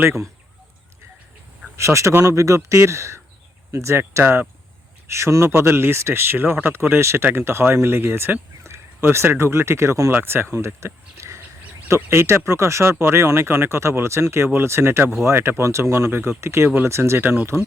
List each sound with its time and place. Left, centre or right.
1.7 s speech: right
10.1 s speech: right